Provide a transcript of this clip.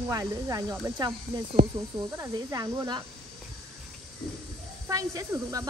Ngoài lưỡi gà nhỏ bên trong nên số xuống số rất là dễ dàng luôn ạ. Phanh sẽ sử dụng là.